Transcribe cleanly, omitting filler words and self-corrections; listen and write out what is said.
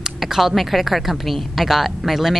I called my credit card company. I got my limit.